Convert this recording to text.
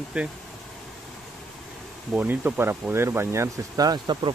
Bonito para poder bañarse. Está.